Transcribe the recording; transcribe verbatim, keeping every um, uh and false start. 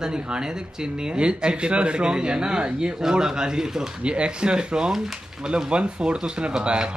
नहीं खाने, देख चीनी है, ये एक्स्ट्रा स्ट्रॉन्ग है ना ये, और तो ये एक्स्ट्रा स्ट्रॉन्ग मतलब वन फोर्थ उसने बताया था।